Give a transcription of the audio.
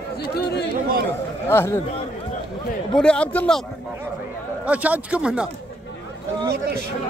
زيتوني. أهلا أبو عبد الله، اش عندكم هنا؟